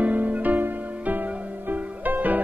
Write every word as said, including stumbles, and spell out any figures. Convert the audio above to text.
(no speech)